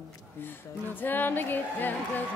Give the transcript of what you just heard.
No time to get down, 'cause